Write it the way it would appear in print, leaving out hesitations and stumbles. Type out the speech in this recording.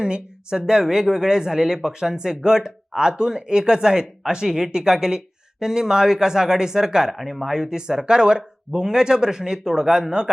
सध्या वेगवेगळे झालेले पक्षांचे गट आतून एकच आहेत अशी ही टीका केली. त्यांनी महाविकास आघाडी सरकार आणि महायुती सरकारवर भोंग्याच्या प्रश्नी तोडगा न.